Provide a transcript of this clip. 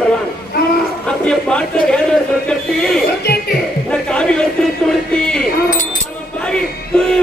அப்படியே பார்த்த வேத சொற்கட்டி இந்த காவி வஸ்திரத்தை உடுத்தி அவன் பாவி.